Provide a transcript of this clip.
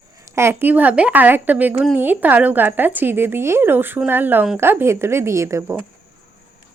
একইভাবে আর একটা বেগুন নিয়ে তারও গাটা চিড়ে দিয়ে রসুন আর লঙ্কা ভেতরে দিয়ে দেব।